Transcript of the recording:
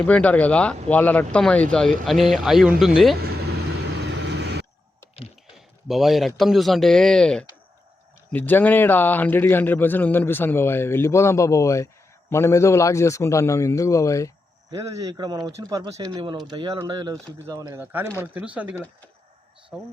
చనిపోయి ఉంటారు కదా, వాళ్ళ రక్తం అవుతుంది అని అయి ఉంటుంది బాబాయ్. రక్తం చూస్తుంటే నిజంగానే ఇక్కడ 100కి 100% ఉందనిపిస్తుంది బాబాయ్. వెళ్ళిపోదాం బాబాయ్, మనం ఏదో వ్లాగ్ చేసుకుంటున్నాం, ఎందుకు బాబాయ్? లేదా ఇక్కడ మనం వచ్చిన పర్పస్ ఏంది? మనం దయ్యాలు ఉన్నాయో లేదో చూపిద్దామనే కదా. కానీ మనకు తెలుస్తుంది ఇక్కడ సౌండ్.